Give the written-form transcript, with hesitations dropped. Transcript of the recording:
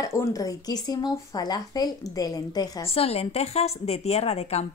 Un riquísimo falafel de lentejas. Son lentejas de tierra de campo.